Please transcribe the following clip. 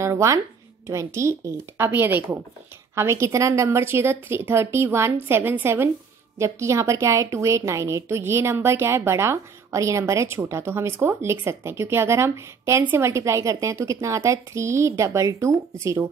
और 128। अब ये देखो हमें कितना नंबर चाहिए था, 3177, जबकि यहाँ पर क्या है 2898। तो ये नंबर क्या है बड़ा और ये नंबर है छोटा, तो हम इसको लिख सकते हैं, क्योंकि अगर हम 10 से मल्टीप्लाई करते हैं तो कितना आता है 3220।